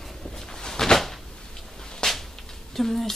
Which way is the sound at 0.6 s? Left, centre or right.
Centre.